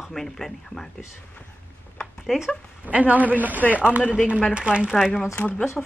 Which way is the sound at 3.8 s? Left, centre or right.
Right.